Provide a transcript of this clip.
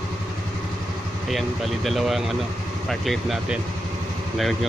Ayan, bali dalawang parklet natin. Nalagyan.